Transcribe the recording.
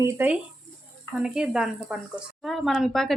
మిగతాయి మనకి దాంట్లో పనికొస్తాయి. మనం ఇప్పటికే.